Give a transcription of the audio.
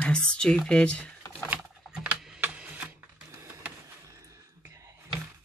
How stupid. Okay.